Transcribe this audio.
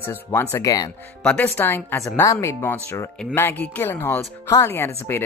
Once again, but this time as a man-made monster in Maggie Gyllenhaal's highly anticipated